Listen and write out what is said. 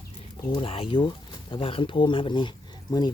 โพหลายอยู่ แต่ว่าคันโพมาบัดนี้ มื้อนี้